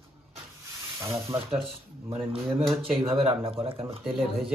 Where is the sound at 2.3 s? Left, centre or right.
Right.